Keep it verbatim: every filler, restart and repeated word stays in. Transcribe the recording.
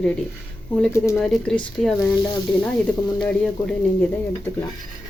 Ready. உங்களுக்கு இது மாதிரி கிறிஸ்பியாக வேண்டாம் அப்படின்னா இதுக்கு முன்னாடியே கூட நீங்கள் இதை எடுத்துக்கலாம்.